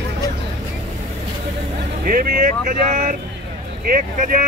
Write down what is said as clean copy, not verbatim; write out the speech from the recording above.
ये भी 1000, 1000।